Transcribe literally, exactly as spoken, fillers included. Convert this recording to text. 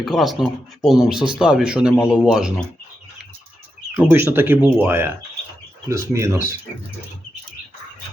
Прекрасно, в полном составе, що немаловажно. Обычно так і буває. Плюс-мінус.